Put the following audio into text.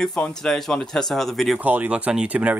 New phone today, I just wanted to test out how the video quality looks on YouTube and everything.